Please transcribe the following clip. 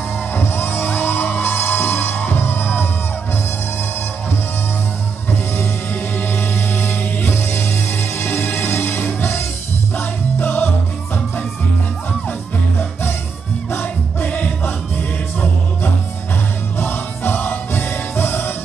Life, though it's sometimes sweet and sometimes bitter. Face life with a little guts and lots of glitter.